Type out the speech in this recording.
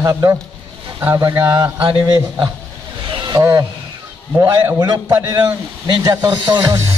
No? Mga anime. Oh, mo ay mulupad din ng Ninja Turtle ron.